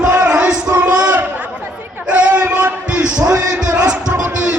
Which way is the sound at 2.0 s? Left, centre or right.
Centre.